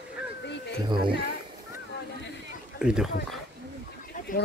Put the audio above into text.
তো এই দেখউক্কা।